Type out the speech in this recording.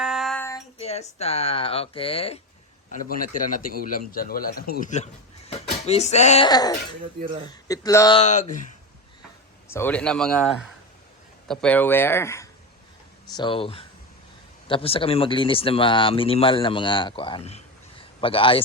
Fiesta. Okay? Ano bang natira nating ulam dyan? Wala nang ulam. Wiset! Natira. Itlog! So, ulit na mga Tupperware. So, tapos na kami maglinis ng mga minimal na mga kuan. Pag-aayos.